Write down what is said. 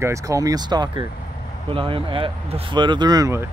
Guys, call me a stalker, but I am at the foot of the runway.